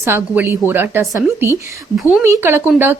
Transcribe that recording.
ಸಾಗುವಳಿ ಹೋರಾಟ ಸಮಿತಿ ಭೂಮಿ ಕಳಕೊಂಡ.